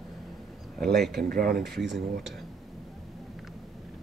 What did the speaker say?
A lake and drown in freezing water.